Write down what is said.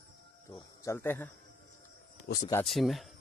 तो चलते हैं उस गाछी में।